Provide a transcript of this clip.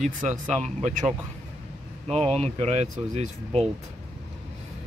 Сам бачок, но он упирается вот здесь в болт.